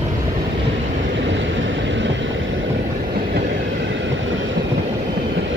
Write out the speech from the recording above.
(no speech)